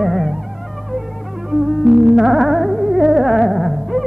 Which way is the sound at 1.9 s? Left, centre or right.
Centre.